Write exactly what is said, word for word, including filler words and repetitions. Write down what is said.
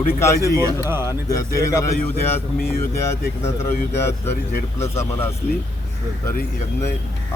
एवढी काळजी घ्या. हा, आणि ते- देवेंद्र येऊ द्यात, मी येऊ द्यात, एकनाथराव येऊ द्यात, जरी झेड प्लस आम्हाला असली तरी यांना.